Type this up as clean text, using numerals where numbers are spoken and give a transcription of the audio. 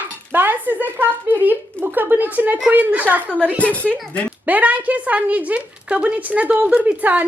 Ben size kap vereyim. Bu kabın içine koyun nişastaları, kesin. Beren kes anneciğim. Kabın içine doldur bir tane.